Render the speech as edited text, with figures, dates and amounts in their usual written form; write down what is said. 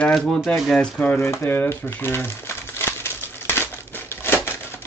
Guys want that guy's card right there, that's for sure.